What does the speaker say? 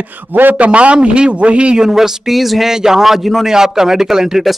वो तमाम ही वही यूनिवर्सिटीज़ हैं जहां जिन्होंने आपका medical entry test.